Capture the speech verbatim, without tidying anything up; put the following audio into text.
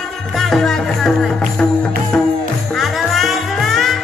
टाळी वाजवणार नाही. अरे वाजवा.